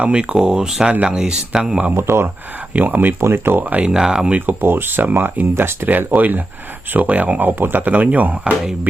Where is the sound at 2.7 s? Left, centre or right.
Right.